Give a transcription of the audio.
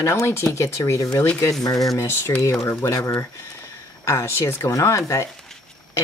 Not only do you get to read a really good murder mystery or whatever she has going on, but